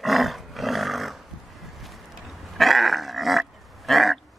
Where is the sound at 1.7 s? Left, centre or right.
Centre.